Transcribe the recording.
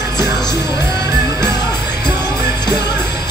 Tells you where to go. It's good.